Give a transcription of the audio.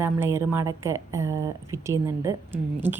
നമ്മൾ ഏറുമാടൊക്കെ ഫിറ്റ് ചെയ്യുന്നുണ്ട്. എനിക്ക്.